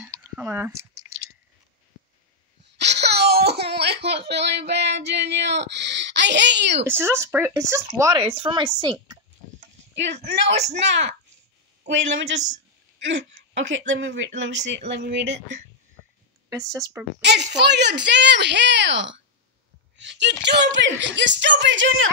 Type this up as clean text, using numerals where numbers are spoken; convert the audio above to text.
Hold on. Oh, it was really bad, Junior. I hate you. It's just a spray. It's just water. It's for my sink. No, it's not. Wait, let me just. Okay, let me read. Let me see. Let me read it. It's just spray. It's for your damn hair. You stupid! You stupid, Junior!